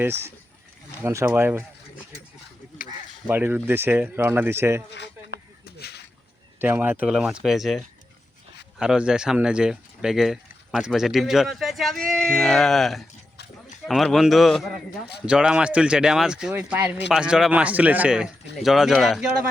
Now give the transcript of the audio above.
এখন সবাই বাড়ির উদ্দেশ্যে রওনা দিছে। টেমা এতগুলো মাছ পেয়েছে, আরও যায় সামনে যে ব্যাগে মাছ পেয়েছে ডিপজল। হ্যাঁ, আমার বন্ধু জোড়া মাছ তুলছে, ড্যামাছ 5 জোড়া মাছ তুলেছে, জোড়া জোড়া।